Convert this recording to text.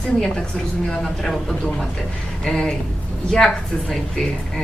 Цим, я так зрозуміла, нам треба подумати, як це знайти.